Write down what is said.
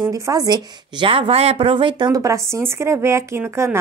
De fazer. Já vai aproveitando para se inscrever aqui no canal.